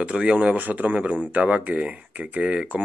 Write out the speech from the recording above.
Otro día uno de vosotros me preguntaba cómo